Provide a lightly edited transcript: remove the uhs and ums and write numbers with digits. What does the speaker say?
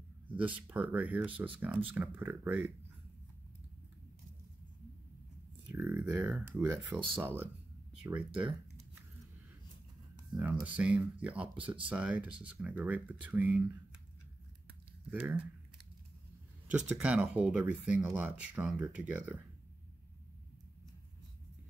This part right here, so I'm just going to put it right through there. Ooh, that feels solid. So right there. And then on the opposite side, this is going to go right between there, just to kind of hold everything a lot stronger together.